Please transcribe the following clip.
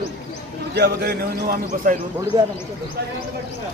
पूजा वगैरे नेऊन नेऊ आम्ही बसायलो.